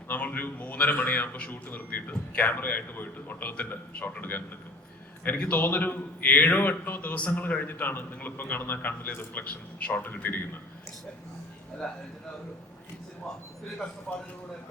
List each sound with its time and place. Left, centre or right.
0.1 s a man's voice: left
11.8 s speech: centre
14.1 s speech: centre